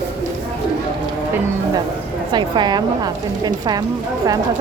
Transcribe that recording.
เป็นแบบใส่แฟ้มอะค่ะ เป็นแฟ้มพลาส